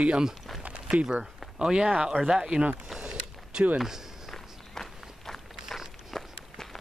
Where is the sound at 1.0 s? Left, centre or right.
Centre.